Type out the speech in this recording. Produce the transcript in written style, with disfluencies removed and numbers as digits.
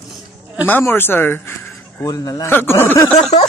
Ma'am or sir? Cool na lang.